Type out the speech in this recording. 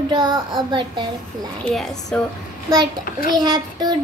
Draw a butterfly. Yes, so but we have to.